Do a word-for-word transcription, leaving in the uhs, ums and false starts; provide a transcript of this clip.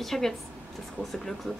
Ich habe jetzt das große Glück.